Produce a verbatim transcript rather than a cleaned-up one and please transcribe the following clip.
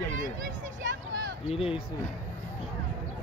Irei, sim.